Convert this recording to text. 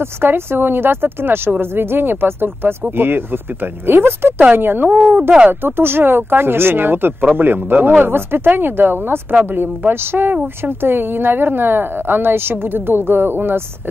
Скорее всего, недостатки нашего разведения, поскольку... И воспитание. И воспитание, ну да, тут уже, конечно... К сожалению, вот эта проблема, да, наверное? Ой, воспитание, да, у нас проблема большая, в общем-то, и, наверное, она еще будет долго у нас.